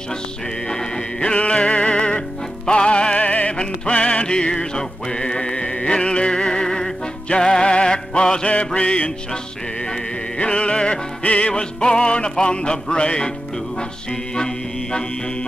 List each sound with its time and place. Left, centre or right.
1.2 s music: left
10.4 s music: left
14.3 s music: left